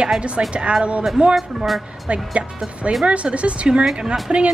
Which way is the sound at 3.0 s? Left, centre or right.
Right.